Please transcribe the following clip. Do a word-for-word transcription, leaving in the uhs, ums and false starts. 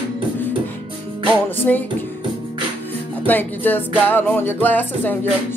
On the sneak. I think you just got on your glasses and your